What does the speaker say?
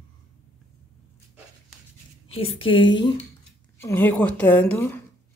Risquei, recortando.